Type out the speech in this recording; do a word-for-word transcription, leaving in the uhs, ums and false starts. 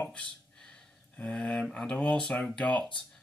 Um, and I've also got